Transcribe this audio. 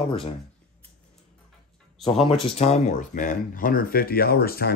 hours in. So how much is time worth, man? 150 hours times